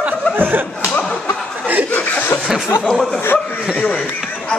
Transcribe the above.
What the fuck are you doing?